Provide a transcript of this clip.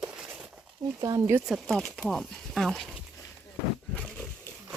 มีการหยุดสต็อปพร้อมเอา